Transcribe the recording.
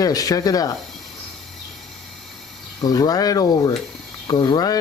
This, check it out. Goes right over it. Goes right